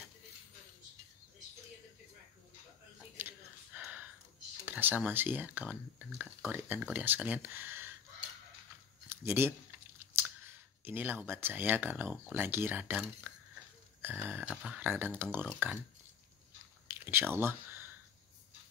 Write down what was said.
Terasa masih ya kawan dan Korea sekalian. Jadi inilah obat saya kalau lagi radang radang tenggorokan. Insya Allah.